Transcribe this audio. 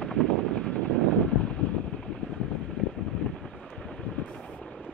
(no speech)